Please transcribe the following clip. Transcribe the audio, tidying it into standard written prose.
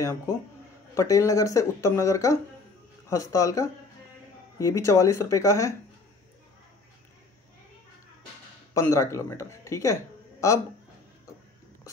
आपको। पटेल नगर से उत्तम नगर का अस्पताल का ये भी 44 रुपये का है, 15 किलोमीटर, ठीक है। अब।